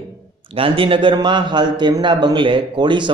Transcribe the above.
ગાંધીનગરમાં હાલ તેમના બંગલે કોળી.